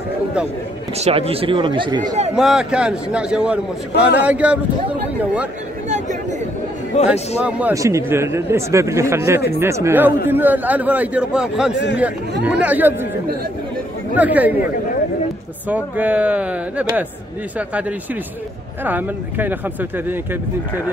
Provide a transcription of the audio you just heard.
ودور. الشعب يشري ولا ما يشريش؟ ما كانش نعجة والو، ما أنا نقابلوا تخضروا فينا والو. شنو الأسباب اللي خلات الناس ما يا ودي الألف راه يديروا فيها ب 500 والنعجه ب 200، ما كاين والو. السوق لاباس، اللي قادر يشري راه من كاينه 35، كاين 32.